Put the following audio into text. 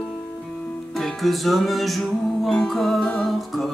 Quelques hommes jouent encore.